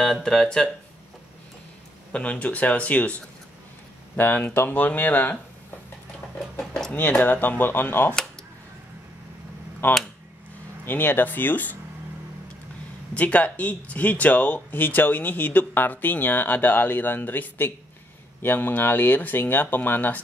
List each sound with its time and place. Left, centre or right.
0.0 s speech: centre
2.1 s speech: left
6.9 s speech: left
9.8 s speech: left
13.1 s speech: left